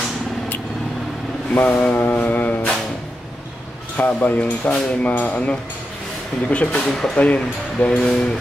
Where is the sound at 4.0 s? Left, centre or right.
Left.